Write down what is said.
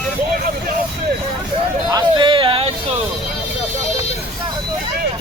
আসতে, হ্যাঁ তো।